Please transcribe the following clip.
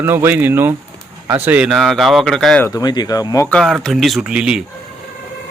No बहिणींनो, असं आहे ना, गावाकडं काय होतं माहिती आहे का, मोकार थंडी सुटलेली आहे.